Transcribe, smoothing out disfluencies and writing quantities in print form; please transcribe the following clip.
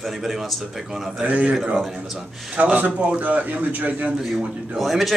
If anybody wants to pick one up, they can pick it up on Amazon. Tell us about Image Identity and what you do. Well, Image